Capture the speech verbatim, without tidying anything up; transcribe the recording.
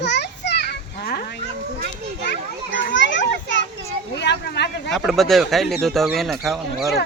આપણે બધા ખાઈ લીધું તો હવે એને ખાવાનો વારો.